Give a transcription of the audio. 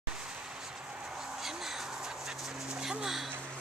Come on. Come on.